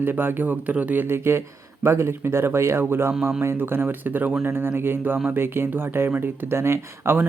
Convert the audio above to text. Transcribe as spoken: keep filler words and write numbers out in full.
ಭಾಗ್ಯ ಹೋಗ್ತಿರೋದು ಎಲ್ಲಿಗೆ? ಭಾಗ್ಯಲಕ್ಷ್ಮಿ ಧಾರಾವಾಹಿ ಯಾವಾಗಲೂ ಅಮ್ಮ ಅಮ್ಮ ಎಂದು ಕನವರಿಸಿದ ಗುಂಡಣ್ಣ ನನಗೆ ಇಂದು ಅಮ್ಮ ಬೇಕೇ ಎಂದು ಹಠ ಮಾಡುತ್ತಿದ್ದಾನೆ. ಅವನ.